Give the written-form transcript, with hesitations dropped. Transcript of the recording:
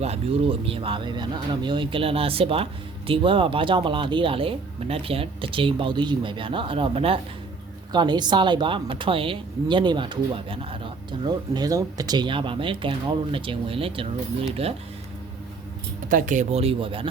ကအမျိုးတို့အမြင်ပါပဲဗျာနော်။အဲ့တော့မျိုးရင်ကလန်ဒါစစ်ပါ။ဒီပွဲမှာဘာကြောင့်မလာသေးတာလဲ။မနက်ဖြန်တစ်ကြိမ်ပေါက်သီးယူမယ်ဗျာနော်။အဲ့တော့မနက်ကနေစားလိုက်ပါ၊မထွက်ရင်ညနေမှာထိုးပါဗျာနော်။အဲ့တော့ကျွန်တော်တို့အနည်းဆုံးတစ်ကြိမ်ရပါမယ်။ကံကောင်းလို့နှစ်ကြိမ်ဝင်လဲကျွန်တော်တို့မျိုးတွေအတွက်အသက်ကယ်ဘောလေးပေါ့ဗျာနော်။